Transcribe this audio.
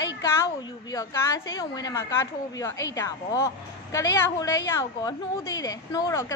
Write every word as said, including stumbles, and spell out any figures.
အဲ့ကားကိုယူပြီးတော့ ကားဆေးရုံဝင်းထဲမှာ ကားထိုးပြီးတော့ အိတ်တာပေါ့။ ကလေးက ဟိုလဲရောက်ကော နှိုးသေးတယ်။ နှိုးတော့